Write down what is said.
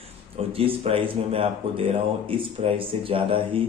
और जिस प्राइस में मैं आपको दे रहा हूँ इस प्राइस से ज़्यादा ही।